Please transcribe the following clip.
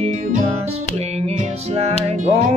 What spring is like.